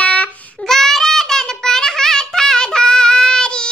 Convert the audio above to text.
गरदन पर हाथ धरी।